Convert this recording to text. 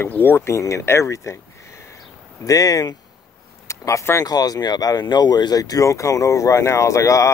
Warping and everything. Then my friend calls me up out of nowhere. He's like, dude, I'm coming over right now. I was like,